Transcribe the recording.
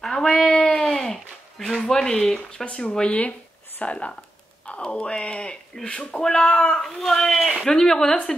Ah ouais, je vois les... Je sais pas si vous voyez ça là. Ah ouais, le chocolat, ouais. Le numéro 9, c'est